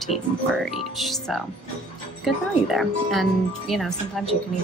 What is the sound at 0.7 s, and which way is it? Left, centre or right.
Speech, centre.